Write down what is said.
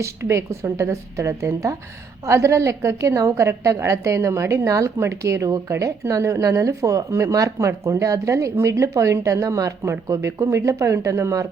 ಎಷ್ಟು ಬೇಕು ಸೊಂಟದ ಸುತ್ತಳತೆ ಅಂತ ಅದರ ಲೆಕ್ಕಕ್ಕೆ ನಾವು ಕರೆಕ್ಟಾಗಿ ಅಳತೆಯನ್ನು ಮಾಡಿ 4 ಮಡಿಕೆ ಇರುವ ಕಡೆ ನಾನಲ್ಲಿ ಮಾರ್ಕ್ ಮಾಡಿಕೊಂಡೆ. ಅದರಲ್ಲಿ ಮಿಡ್ಲ್ ಪಾಯಿಂಟನ್ನು ಮಾರ್ಕ್ ಮಾಡ್ಕೋಬೇಕು. Middle ಪಾಯಿಂಟನ್ನು mark.